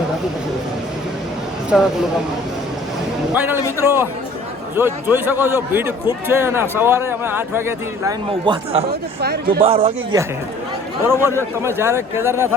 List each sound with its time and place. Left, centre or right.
1.7 s speech: centre
3.8 s a man's voice: centre
8.3 s speech: right
8.9 s speech: right
9.6 s speech: right
11.0 s a man's voice: centre